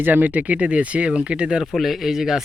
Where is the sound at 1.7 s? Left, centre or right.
Centre.